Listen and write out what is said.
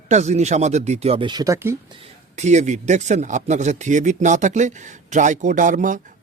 একটা জিনিস আমাদের দিতে হবে, সেটা কি? থিয়েভিট। দেখছেন, আপনার কাছে থিয়েভিট না থাকলে ট্রাইকোডার্মা